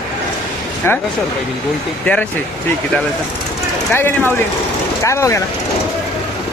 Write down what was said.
हा? 1300 रुपये गेली गोल्टी. 1300. ठीक आहे, चालेल चालेल. काय गेले माऊली? काय भाव गेला?